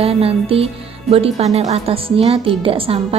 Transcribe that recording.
Nanti body panel atasnya tidak sampai.